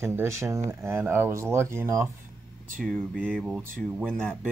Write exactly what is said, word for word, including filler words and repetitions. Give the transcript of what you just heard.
Condition, and I was lucky enough to be able to win that bid.